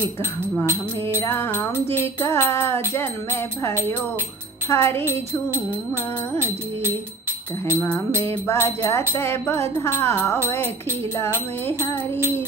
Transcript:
कहवा में राम जी का जन्म भयो हरि झूम जी। कहवा में बजत बधावे खिला में हरि।